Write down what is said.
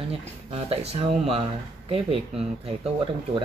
Nha. Tại sao mà cái việc thầy tu ở trong chùa?